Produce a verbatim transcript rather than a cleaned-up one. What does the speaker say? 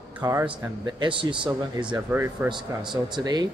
cars, and the S U seven is their very first car. So today